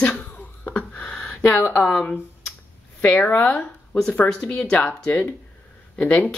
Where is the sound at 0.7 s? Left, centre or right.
Left.